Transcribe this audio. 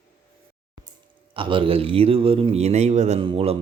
அவர்கள் இருவரும் இணைவதன் மூலம்.